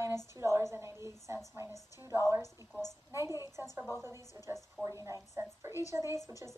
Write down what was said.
Minus $2.98 minus $2 equals 98 cents for both of these, or just 49 cents for each of these, which is